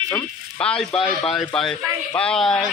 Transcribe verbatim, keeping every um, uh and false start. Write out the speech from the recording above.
Bye bye bye bye bye.